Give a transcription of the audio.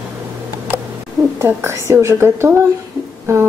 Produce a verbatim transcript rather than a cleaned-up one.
Так, все уже готово.